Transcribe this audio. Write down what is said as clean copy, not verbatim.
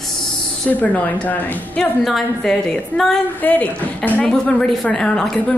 Super annoying timing. You know, it's 9:30. It's 9:30. And we've been ready for an hour. Like, I've been